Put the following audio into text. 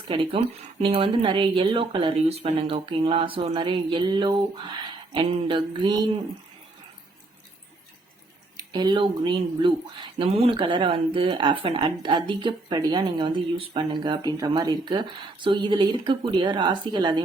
கிடைக்கும். நீங்கள் வந்து நிறைய yellow colour use பண்ணுங்க, ஓகேங்களா? ஸோ நிறைய yellow and green, yellow, green, blue, இந்த மூணு கலரை வந்து ஆஃபன் அதிகப்படியாக நீங்கள் வந்து யூஸ் பண்ணுங்க அப்படின்ற மாதிரி இருக்கு. ஸோ இதில் இருக்கக்கூடிய ராசிகள் அதே.